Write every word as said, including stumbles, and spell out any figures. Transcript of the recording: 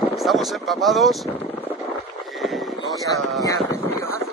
Estamos empapados y vamos a...